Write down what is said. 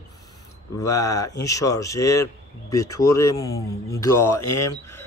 و این شارژر به طور دائم.